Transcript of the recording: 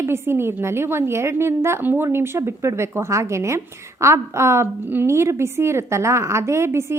ಬಿಸಿ ನೀರಿನಲ್ಲಿ ಒಂದು 2ರಿಂದ 3 ನಿಮಿಷ ಬಿಟ್ಬಿಡಬೇಕು. ಹಾಗೆಯೇ ಆ ನೀರು ಬಿಸಿ ಇರುತ್ತಲ್ಲ, ಅದೇ ಬಿಸಿ.